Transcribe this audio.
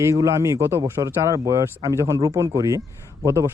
এইগুলো আমি গত বছর চারার বয়স আমি যখন রোপণ করি, গত বছর।